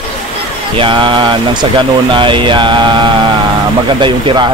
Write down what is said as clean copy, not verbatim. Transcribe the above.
Yan, nang sa ganun ay maganda yung tirahan.